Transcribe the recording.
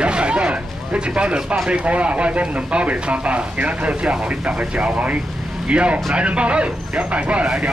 200块来，彼一包280块啦，我讲两包卖300啦，今仔特价，予恁大家食欢喜。以后来两包好，200块来。